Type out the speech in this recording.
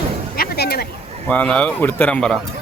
ഞാൻ ഇപ്പൊ തന്നെ പറയാം. വാ, എന്നാ എടുത്തരാൻ പറ.